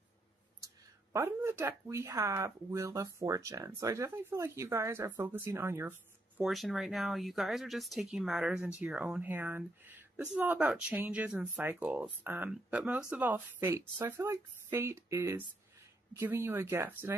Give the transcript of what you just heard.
Bottom of the deck, we have Wheel of Fortune. So I definitely feel like you guys are focusing on your fortune right now. You guys are just taking matters into your own hand. This is all about changes and cycles, but most of all, fate. So I feel like fate is giving you a gift. And I